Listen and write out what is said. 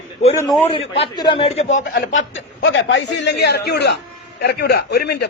ഒരു 100 10 രൂപ മേടിച്ച് പോക്ക അല്ല 10 ഓക്കെ, പൈസ ഇല്ലെങ്കിൽ ഇറക്കി വിടുക, ഇറക്കി വിടുക. ഒരു മിനിറ്റ്.